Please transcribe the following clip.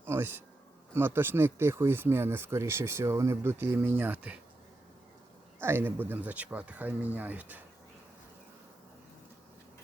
Ось маточник тихої зміни, скоріше всього, вони будуть її міняти. А й не будемо зачіпати, хай міняють.